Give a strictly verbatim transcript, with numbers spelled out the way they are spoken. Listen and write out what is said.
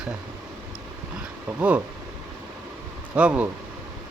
Pappu, Babu.